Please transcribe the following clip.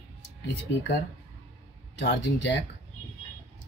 Speaker, charging jack.